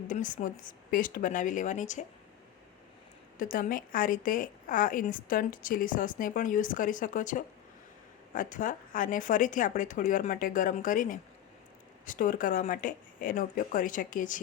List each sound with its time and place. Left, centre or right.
0.1 s a woman's voice: left
3.3 s a woman's voice: left